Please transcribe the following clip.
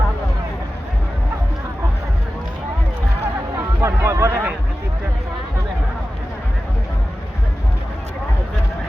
บ่ได้ให้ติปจ้ะ บ่ได้ให้